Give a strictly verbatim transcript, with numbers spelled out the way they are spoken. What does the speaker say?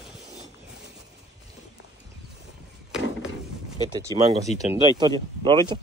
Este chimango sí tendrá historia, ¿no, Richard?